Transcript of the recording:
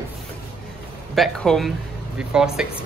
Back home before 6